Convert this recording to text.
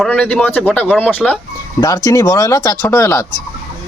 ফোড়নে দিব হচ্ছে গোটা গরম মশলা, দারচিনি, বড় এলাচ আর ছোট এলাচ।